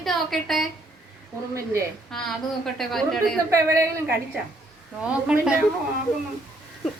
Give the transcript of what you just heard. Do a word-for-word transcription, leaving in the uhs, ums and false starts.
നോക്കട്ടെ. ഉറുമ്പിന്റെ. ആ, അത് നോക്കട്ടെ. ഉറുമ്പിന്നിപ്പോ എവിടെയെങ്കിലും കടിച്ചാ? നോക്കട്ടെ. ഉറുമ്പിന്റെ നോക്കുന്നു.